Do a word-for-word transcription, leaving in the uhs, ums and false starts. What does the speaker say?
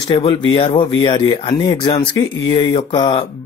Constable, VRO, VRA అన్ని exams కి ఈ యొక్క.